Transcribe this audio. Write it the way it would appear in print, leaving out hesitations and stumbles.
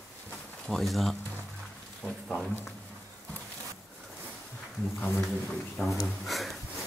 What is that? It's like foam. And the camera doesn't reach down there.